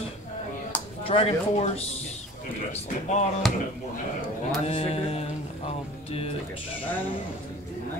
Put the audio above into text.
Dragon Force. On the bottom. And then I'll ditch.